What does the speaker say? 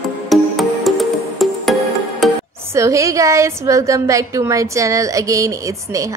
So hey guys, welcome back to my channel again, it's Neha.